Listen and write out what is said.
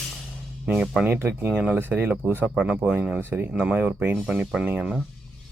நீங்கள் பண்ணிகிட்ருக்கீங்கனாலும் சரி, இல்லை புதுசாக பண்ண போகிறீங்கனாலும் சரி, இந்த மாதிரி ஒரு பெயிண்ட் பண்ணி பண்ணிங்கன்னா.